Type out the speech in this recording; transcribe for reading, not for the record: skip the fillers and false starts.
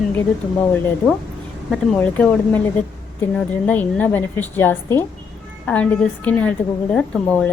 ಇದು ತುಂಬ ಒಳ್ಳೆಯದು. ಮತ್ತು ಮೊಳಕೆ ಒಡೆದ ಮೇಲೆ ಇದು ತಿನ್ನೋದ್ರಿಂದ ಇನ್ನೂ ಬೆನಿಫಿಟ್ಸ್ ಜಾಸ್ತಿ. ಆ್ಯಂಡ್ ಇದು ಸ್ಕಿನ್ ಹೆಲ್ತ್ಗೂ ಕೂಡ ತುಂಬ ಒಳ್ಳೆಯದು.